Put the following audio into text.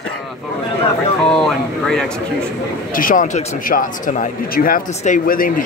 I thought it was a perfect call and great execution. Tashawn took some shots tonight. Did you have to stay with him? Did